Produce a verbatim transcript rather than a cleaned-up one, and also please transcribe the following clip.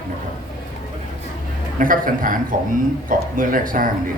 นะครับ นะครับสันฐานของเกาะเมื่อแรกสร้างเนี่ย